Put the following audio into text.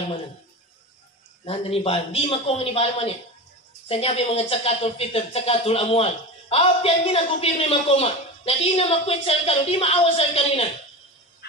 Nan den i BARMM, di makaunga i BARMM a nia. Sa nia ba i manga zakatul fitr, zakatul amwal. Apia ngin a gubirnu i makauma, na di na makuit salkanu, di maawa salkanu inan.